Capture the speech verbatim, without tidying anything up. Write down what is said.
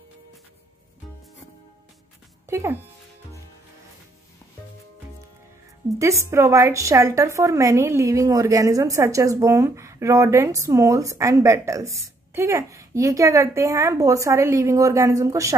ठीक है। This provide shelter for many living organism such as worm, rodents, moles and beetles. ठीक है, ये क्या करते हैं, बहुत सारे लिविंग ऑर्गेनिज्म को।